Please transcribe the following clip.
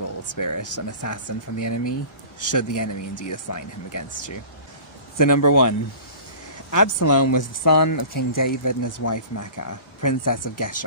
Spirit, an assassin from the enemy, should the enemy indeed assign him against you. So number one, Absalom was the son of King David and his wife Maacah, princess of Geshur.